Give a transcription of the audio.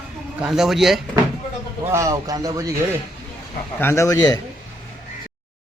कांदा भजी आहे. वाव, कांदा भजी घे रे, कांदा भजी आहे.